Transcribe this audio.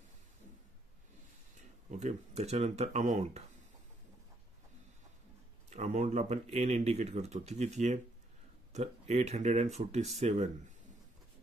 Okay, त्याच्यानंतर amount. अमाऊंटला आपण N indicate करतो. ती किती आहे? तर 847.